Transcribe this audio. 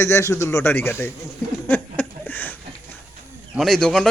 যায় শুধু লটারি কাটে। মানে এই দোকানটা।